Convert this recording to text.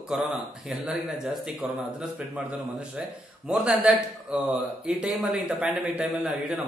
Corona ಎಲ್ಲರಿಗಿಂತ ಜಾಸ್ತಿ corona, ಅದನ್ನ ಸ್ಪ್ರೆಡ್ ಮಾಡಿದ್ರು ಮನುಷ್ಯರೇ. More than that, ಈ ಟೈಮಲ್ಲಿ, ಇಂಥ ಪ್ಯಾಂಡಮಿಕ್ ಟೈಮಲ್ಲಿ ನಾವು ವಿಡಿಯೋನ.